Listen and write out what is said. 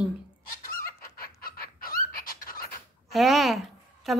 É, tá.